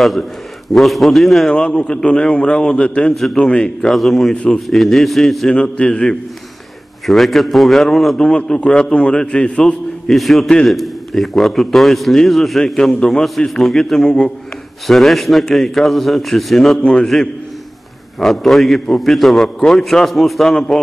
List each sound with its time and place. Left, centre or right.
0.7 s a man's voice: centre
1.5 s a man's voice: centre
3.9 s a man's voice: centre
5.5 s a man's voice: centre
7.1 s a man's voice: centre
8.2 s a man's voice: centre
16.8 s a man's voice: centre
18.2 s a man's voice: centre
20.4 s a man's voice: centre